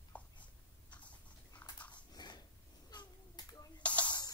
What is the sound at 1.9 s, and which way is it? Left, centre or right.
Dog, left.